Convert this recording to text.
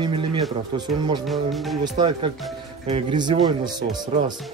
Миллиметров. То есть он можно его ставить как грязевой насос. Раз.